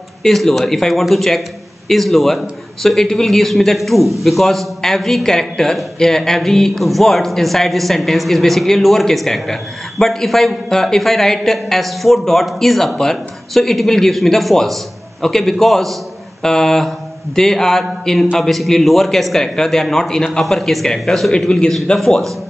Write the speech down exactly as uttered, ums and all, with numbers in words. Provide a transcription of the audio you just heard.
Is lower. If I want to check is lower, so it will gives me the true, because every character, uh, every word inside this sentence is basically a lowercase character. But if I uh, if I write S four dot is upper, so it will gives me the false. Okay, because uh, they are in a basically lowercase character, they are not in a uppercase character, so it will give me the false.